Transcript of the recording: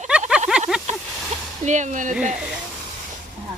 Lihat mana tak.